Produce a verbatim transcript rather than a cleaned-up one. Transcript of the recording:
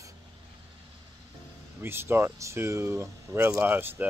We start to realize that.